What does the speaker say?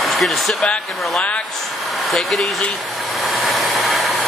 Just gonna sit back and relax. Take it easy.